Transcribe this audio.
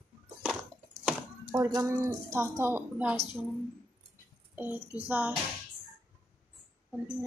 Origaminin tahta versiyonu. Evet, güzel. Bunu bilmiyorum.